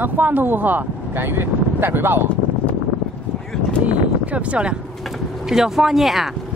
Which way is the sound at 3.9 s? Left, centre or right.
Centre.